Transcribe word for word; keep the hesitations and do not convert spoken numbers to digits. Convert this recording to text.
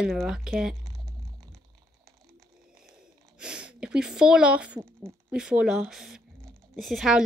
In the rocket. If we fall off, we fall off. This is how.